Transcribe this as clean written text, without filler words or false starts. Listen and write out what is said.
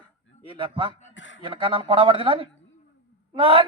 ಇಲ್ಲಪ್ಪ, ಇನ್ಕ ನಾನು ಕೊಡ ಹೊಡ್ದಿಲ್ಲ ನೀ. ನಾ.